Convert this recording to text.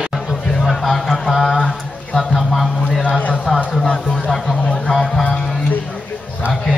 ตุ เทวตาคตา สัทธัมมัง มุนิราชสสะ สุนันตุ สักขะโมคคัง สักเค